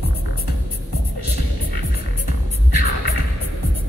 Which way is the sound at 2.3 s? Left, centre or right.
Left.